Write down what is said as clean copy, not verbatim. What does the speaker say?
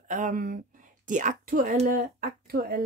Die aktuelle.